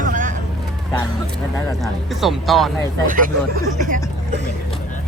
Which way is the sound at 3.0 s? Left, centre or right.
Right.